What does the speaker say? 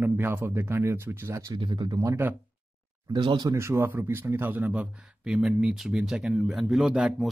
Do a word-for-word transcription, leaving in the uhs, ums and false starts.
On behalf of their candidates, which is actually difficult to monitor. There's also an issue of rupees twenty thousand above payment needs to be in check, and, and below that, most